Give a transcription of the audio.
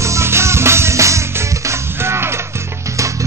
(no speech)